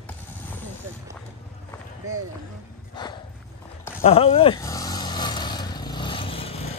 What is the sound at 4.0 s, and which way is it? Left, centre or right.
Vehicle, centre.